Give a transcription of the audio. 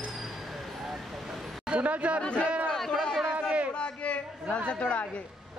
Kunal sir रुकिए, थोड़ा थोड़ा आगे, कुणाल सर थोड़ा आगे।